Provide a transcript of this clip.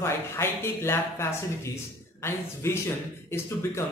Provide high-tech lab facilities, and its vision is to become